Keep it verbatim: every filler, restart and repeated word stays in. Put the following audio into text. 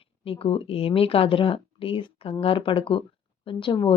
నీకు ఏమీ కాదురా, ప్లీజ్ కంగారు పడకు, కొంచెం.